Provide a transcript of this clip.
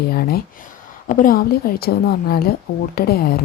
ആണേ. അപ്പോൾ രാവിലെ കഴിച്ചതെന്ന് പറഞ്ഞാൽ ഓട്ടടയായിരുന്നു.